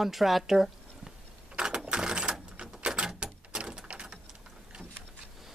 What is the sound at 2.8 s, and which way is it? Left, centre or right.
Door, right.